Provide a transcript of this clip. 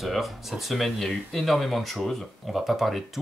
Cette semaine, il y a eu énormément de choses. On va pas parler de tout.